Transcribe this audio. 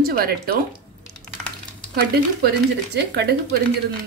வரட்டும். கடுகு பொரிஞ்சிருச்சு. கடுகு பொரிஞ்சிருந்த.